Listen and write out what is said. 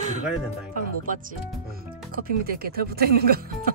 들어가야 된다니까. 방금 못 봤지? 응. 커피 밑에 개털 붙어 있는 거.